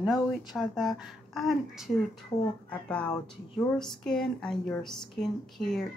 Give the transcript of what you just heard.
Know each other and to talk about your skin and your skincare.